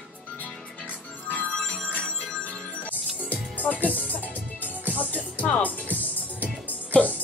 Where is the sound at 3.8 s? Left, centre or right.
Left.